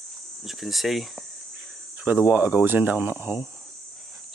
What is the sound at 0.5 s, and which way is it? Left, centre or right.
Speech, centre.